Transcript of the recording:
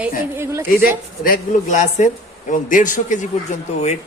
এগুলো এই র্যাকগুলো গ্লাসের এবং 150 কেজি পর্যন্ত ওয়েট।